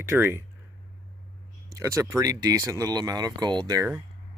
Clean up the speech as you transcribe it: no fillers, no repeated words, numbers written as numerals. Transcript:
Victory. That's a pretty decent little amount of gold there.